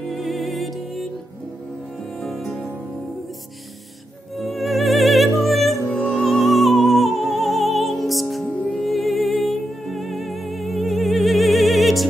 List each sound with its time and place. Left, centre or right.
0.1 s music: centre
2.2 s music: centre
4.4 s music: centre
5.9 s music: centre
6.1 s music: centre